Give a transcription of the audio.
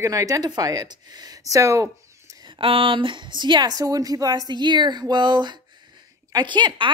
Going to identify it. So yeah, so when people ask the year, well, I can't